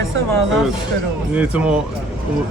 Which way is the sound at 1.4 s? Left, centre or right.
Centre.